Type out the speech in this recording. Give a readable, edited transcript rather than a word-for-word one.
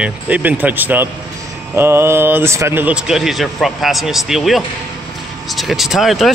They've been touched up. This fender looks good. Here's your front passenger steel wheel. Let's check out your tire.